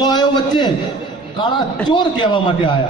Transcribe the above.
આવ્યો વચ્ચે, કાળા ચોર કહેવા માટે આયા.